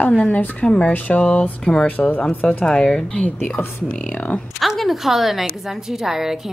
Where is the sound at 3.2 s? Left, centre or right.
Left.